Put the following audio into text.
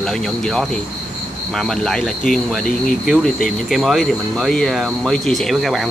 Lợi nhuận gì đó thì mà mình lại là chuyên mà đi nghiên cứu, đi tìm những cái mới thì mình mới chia sẻ với các bạn.